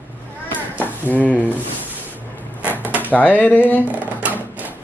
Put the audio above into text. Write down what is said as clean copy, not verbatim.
काय रे?